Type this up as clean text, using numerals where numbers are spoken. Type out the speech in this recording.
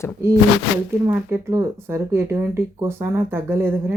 ఈ కలికిరి మార్కెట్లో సరుకు ఎటువంటి కోసానా తగ్గలేదు ఫ్రెండ్స్.